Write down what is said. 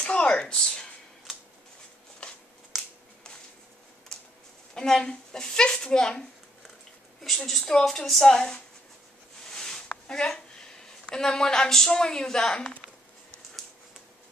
Cards. And then the fifth one, actually just throw off to the side. Okay? And then when I'm showing you them,